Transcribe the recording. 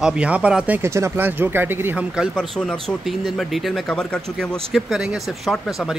अब यहाँ पर आते हैं किचन अप्लायंस, जो कैटेगरी हम कल परसों नरसों 3 दिन में डिटेल में कवर कर चुके हैं वो स्किप करेंगे, सिर्फ शॉर्ट में समरी।